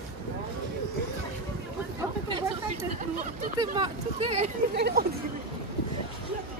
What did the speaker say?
Tout est.